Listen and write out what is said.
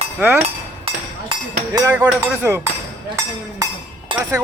হ্যাঁ, এর আগে কয়টা করেছো? কাছে।